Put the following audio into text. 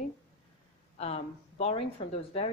Borrowing from those very